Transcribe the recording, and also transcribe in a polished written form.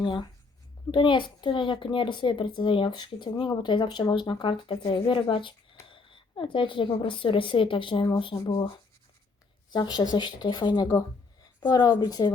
To nie jest, tutaj tak nie rysuję precyzyjnie jak w szkicowniku, bo tutaj zawsze można kartkę sobie wyrwać. A tutaj po prostu rysuję tak, żeby można było zawsze coś tutaj fajnego porobić sobie.